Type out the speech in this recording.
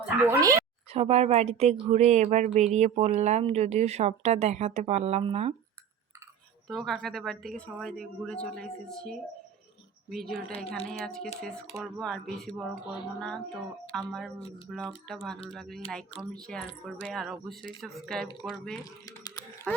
সবার বাড়িতে ঘুরে এবার বেরিয়ে পড়লাম, যদিও সবটা দেখাতে পারলাম না। তো কাকাদের বাড়ি থেকে সবাই ঘুরে চলে এসেছি। ভিডিওটা এখানেই আজকে শেষ করব, আর বেশি বড় করব না। তো আমার ব্লগটা ভালো লাগলে like, comment, share করবে, আর অবশ্যই সাবস্ক্রাইব করবে।